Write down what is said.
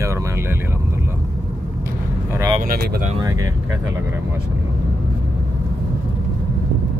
और मैंने ले लिया अल्हम्दुलिल्लाह। और आपने भी बताना है कि कैसा लग रहा है माशाअल्लाह।